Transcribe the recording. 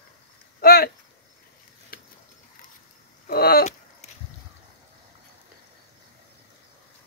Oi. Oh.